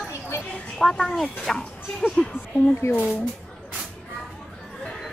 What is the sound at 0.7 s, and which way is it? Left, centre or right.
A woman's voice, centre.